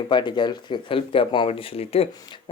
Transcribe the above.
பாட்டிக்கு ஹெல்ப் கேட்போம் அப்படின்னு சொல்லிட்டு.